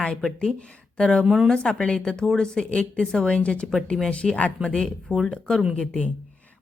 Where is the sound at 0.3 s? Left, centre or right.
Left.